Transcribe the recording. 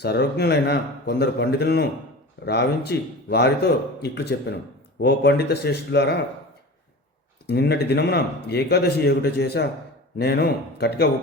సర్వజ్ఞులైన కొందరు పండితులను రావించి వారితో ఇట్లు చెప్పెను. ఓ పండిత శ్రేష్ఠులారా, నిన్నటి దినమున ఏకాదశి ఎగుట చేత నేను కటిక.